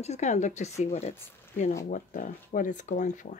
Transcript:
I'm just going to look to see what it's, you know, what it's going for.